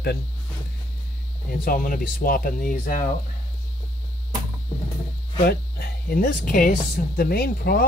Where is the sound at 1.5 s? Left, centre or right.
Left.